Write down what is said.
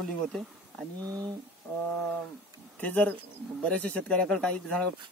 होते आणि ते जर बऱ्याचशा शेतकऱ्याकडे काही जण.